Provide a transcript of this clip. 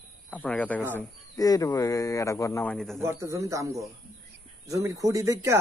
আপনার কথা করছেন, এটা ঘর নামাই নিতেছে। ঘর তো জমি তো আমগো, জমির খুঁড়ি দেখা।